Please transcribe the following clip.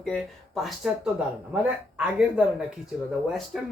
পাশ্চাত্য ধারণা, মানে আগের ধারণা কি ছিল, the western.